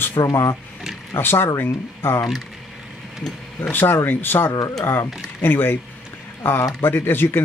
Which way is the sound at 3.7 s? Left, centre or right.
Left.